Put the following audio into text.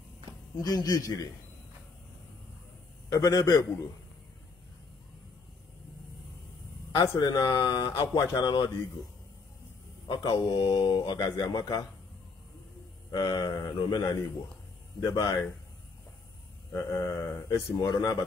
Njinji jiri ebe n'ebe egburu. A sịrị na akwụ achara n'ọdụ igu, ọ ka wụ ọgazi amaka. Ee, na omenala Igbo ndị be anyị, esi m ọrụ na-abata.